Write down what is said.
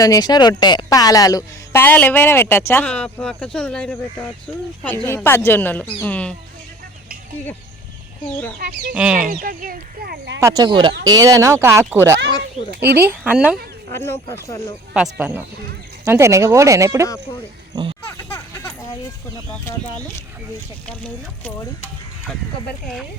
చేసిన రొట్టె, పాలాలు. పాలాలు ఏవైనా పెట్టచ్చా? మొక్కజొన్నలు అయినా పెట్టవచ్చు. ఇవి పజ్జొన్నలు. ఇక కూర. పచ్చకూర, ఏదైనా ఒక ఆకుకూర. ఆకుకూర. ఇది అన్నం. అన్నం, పసుపు అన్నం. పసుపు అన్నం, అంతేనా? ఇక పోడేనా ఇప్పుడు? కోడి. తయారు చేసుకున్న ప్రసాదాలు ఇవి: చక్కెర నీళ్ళు, కోడి, కొబ్బరికాయ.